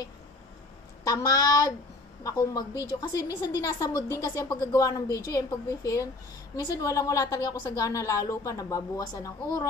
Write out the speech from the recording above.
Tamad akong mag-video. Kasi minsan din nasa mood din kasi ang paggagawa ng video, yung pag-film. Minsan walang-wala talaga ako sa gana, lalo pa nababawasan ng oras.